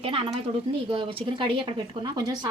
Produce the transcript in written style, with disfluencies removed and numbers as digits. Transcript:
అన్నం అయితే ఉడుకుతుంది. ఇగో చికెన్ కడిగి అక్కడ పెట్టుకున్నా. కొంచెం.